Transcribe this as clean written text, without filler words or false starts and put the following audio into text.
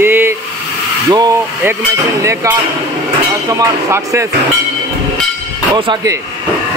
ये जो एक मशीन लेकर कस्टमर सक्सेस हो सके।